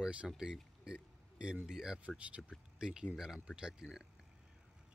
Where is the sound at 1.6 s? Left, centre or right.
Centre.